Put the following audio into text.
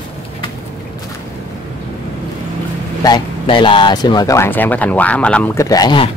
Đây là xin mời các bạn xem cái thành quả mà Lâm kích rễ ha.